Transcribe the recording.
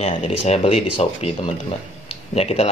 Jadi saya beli di Shopee teman-teman. Ya, kita